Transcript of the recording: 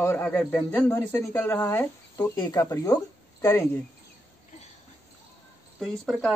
और अगर व्यंजन ध्वनि से निकल रहा है तो ए का प्रयोग करेंगे। तो इस प्रकार।